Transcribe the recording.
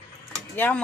या.